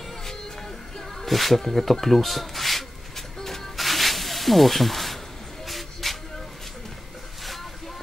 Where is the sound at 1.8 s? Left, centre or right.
Centre.